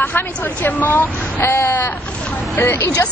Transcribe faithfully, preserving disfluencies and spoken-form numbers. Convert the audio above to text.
همینطور که ما اینجا.